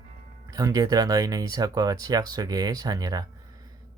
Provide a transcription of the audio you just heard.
형제들아, 너희는 이삭과 같이 약속의 자녀라.